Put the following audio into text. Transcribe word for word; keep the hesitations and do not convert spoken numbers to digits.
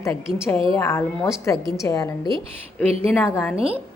తగ్గించేయాలి, almost తగ్గించేయాలండి. వెళ్ళినా కానీ.